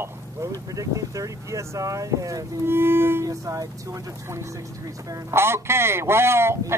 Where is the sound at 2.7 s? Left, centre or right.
Right.